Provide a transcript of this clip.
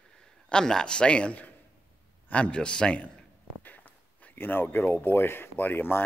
I'm not saying. I'm just saying. You know, a good old boy buddy of mine.